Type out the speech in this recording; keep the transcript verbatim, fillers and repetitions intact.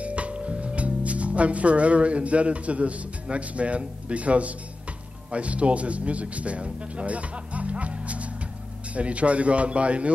I'm forever indebted to this next man because I stole his music stand tonight. And he tried to go out and buy a new